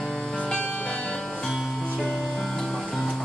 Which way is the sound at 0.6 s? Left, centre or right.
Left.